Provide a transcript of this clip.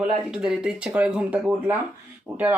বলে আজ একটু দেরিতে ইচ্ছে করে ঘুম থেকে উঠলাম, উঠে।